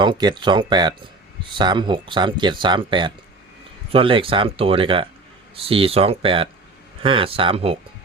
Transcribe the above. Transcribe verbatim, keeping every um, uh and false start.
องเจ็ดสองแปด สามหกสามเจ็ดสามแปด ส่วนเลขสามตัวนี่ก็ สี่สองแปด ห้าสามหก